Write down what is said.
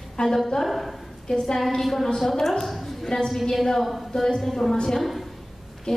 Al doctor que está aquí con nosotros transmitiendo toda esta información, que